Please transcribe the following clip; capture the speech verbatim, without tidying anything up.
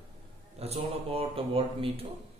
That's all about the voltmeter.